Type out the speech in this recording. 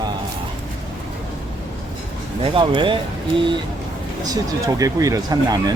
내가 왜 이 치즈 조개구이를 샀냐면.